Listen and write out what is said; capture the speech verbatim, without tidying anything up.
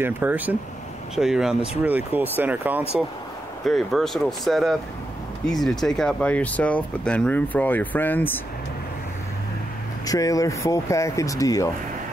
In person, show you around this really cool center console. Very versatile setup, easy to take out by yourself, but then room for all your friends. Trailer, full package deal.